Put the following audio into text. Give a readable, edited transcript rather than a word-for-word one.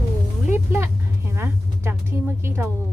สูงลิบละเห็นไหมจากที่เมื่อกี้เรา